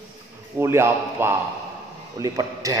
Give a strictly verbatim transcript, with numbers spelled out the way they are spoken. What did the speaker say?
Uli apa? Uli pedek.